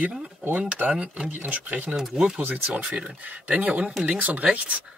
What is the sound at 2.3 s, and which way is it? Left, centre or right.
Speech, right.